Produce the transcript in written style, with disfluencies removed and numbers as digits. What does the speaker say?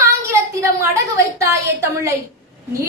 ஆங்கிலத்திடம் அடகு வைத்தாயே தமிழை. நீ.